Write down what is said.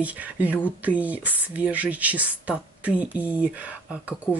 Лютой, свежей чистоты и какого